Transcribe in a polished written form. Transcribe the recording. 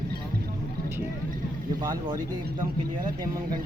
ठीक। ये बाल भौरी के एकदम क्लियर है, तेमन।